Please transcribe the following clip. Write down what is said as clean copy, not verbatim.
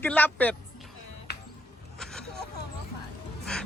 กินลาบเป็ด